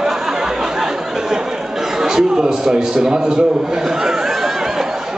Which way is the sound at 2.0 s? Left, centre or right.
Centre.